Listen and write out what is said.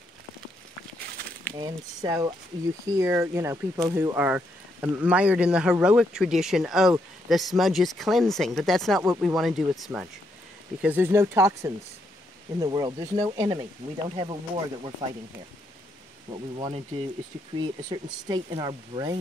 And so you hear, you know, people who are mired in the heroic tradition, oh, the smudge is cleansing. But that's not what we want to do with smudge, because there's no toxins in the world. There's no enemy. We don't have a war that we're fighting here. What we want to do is to create a certain state in our brain.